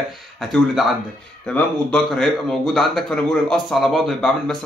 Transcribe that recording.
هتولد عندك، تمام، والذكر هيبقى موجود عندك. فأنا بقول القص على بعضه هيبقى عامل مثلا.